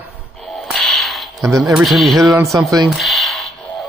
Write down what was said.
And then every time you hit it on something,